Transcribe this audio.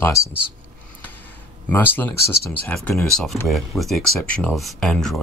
License. Most Linux systems have GNU software, with the exception of Android.